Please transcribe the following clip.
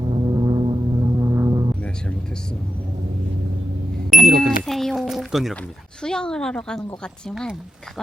내가 잘못했어. 안녕하세요. 건이라고 합니다. 수영을 하러 가는 것 같지만 그건.